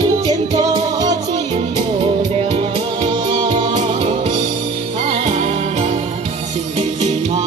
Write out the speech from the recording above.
前途情无了。啊，心。